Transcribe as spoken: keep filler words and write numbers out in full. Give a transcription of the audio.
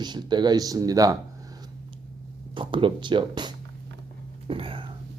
주실 때가 있습니다. 부끄럽죠?